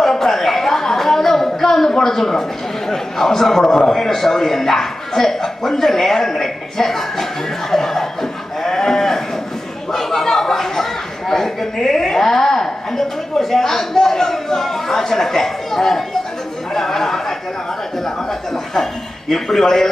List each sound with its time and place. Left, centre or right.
0.0 s a sound: centre
2.9 s a man's voice: centre
7.7 s sheep: centre
9.9 s a sound: centre
16.7 s chatter: centre
18.8 s speech: centre